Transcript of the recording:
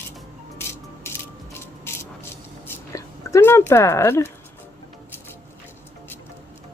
They're not bad.